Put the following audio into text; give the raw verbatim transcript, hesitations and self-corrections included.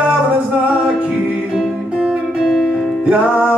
Dawne znaki. Ja.